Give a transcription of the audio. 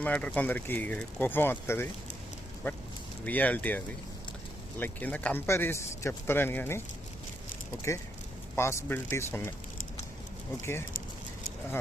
Matter కొందరికి కోపం వస్తుంది, బట్ రియాలిటీ అది. లైక్ కింద కంపేర్ చేసి చెప్తారని కానీ ఓకే, పాసిబిలిటీస్ ఉన్నాయి. ఓకే.